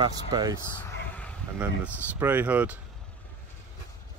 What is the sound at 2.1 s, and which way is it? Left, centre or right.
Speech, centre.